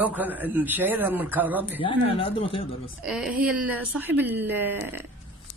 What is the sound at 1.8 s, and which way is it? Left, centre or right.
Speech, centre.